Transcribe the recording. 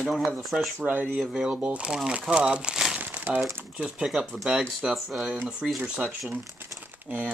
I don't have the fresh variety available, corn on the cob. I just pick up the bag stuff in the freezer section and